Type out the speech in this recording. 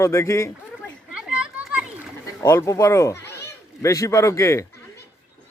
দেখি। অল্প পারো, বেশি পারো কে?